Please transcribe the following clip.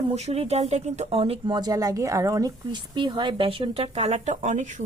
মুসুরির ডালটা কিন্তু অনেক মজা লাগে আর অনেক ক্রিস্পি হয়, বেসনটার কালারটা অনেক।